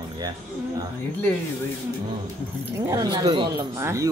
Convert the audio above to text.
ಅವನಿಗೆ. ಇಡ್ಲಿ. ಈ.